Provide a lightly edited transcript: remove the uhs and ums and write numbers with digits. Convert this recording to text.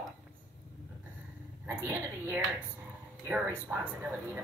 And at the end of the year, it's your responsibility to